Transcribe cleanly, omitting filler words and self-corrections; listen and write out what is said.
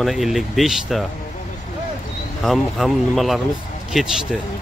Mana 55 ta ham nimalarimiz ketishdi.